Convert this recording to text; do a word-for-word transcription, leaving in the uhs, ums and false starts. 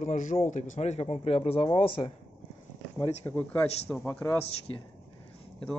Черно-желтый. Посмотрите, как он преобразовался. Смотрите, какое качество покрасочки. Это у